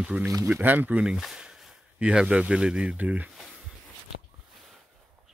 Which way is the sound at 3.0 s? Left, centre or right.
Right.